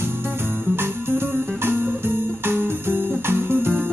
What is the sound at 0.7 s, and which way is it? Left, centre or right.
Music, right.